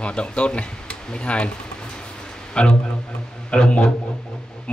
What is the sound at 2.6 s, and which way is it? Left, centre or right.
Speech, left.